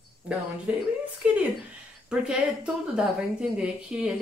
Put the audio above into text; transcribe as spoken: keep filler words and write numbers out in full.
Da onde veio isso, querido? Porque tudo dava a entender que ele